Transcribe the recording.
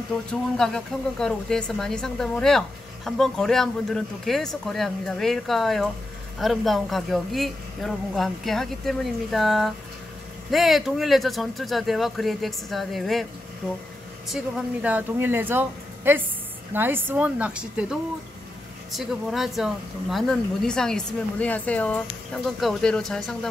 또 좋은 가격 현금가로 우대해서 많이 상담을 해요. 한번 거래한 분들은 또 계속 거래합니다. 왜일까요? 아름다운 가격이 여러분과 함께 하기 때문입니다. 네, 동일레저 전투자대와 그레이드X 자대 외 또 취급합니다. 동일레저 S 나이스원 낚싯대도 취급을 하죠. 또 많은 문의사항이 있으면 문의하세요. 현금가 우대로 잘 상담.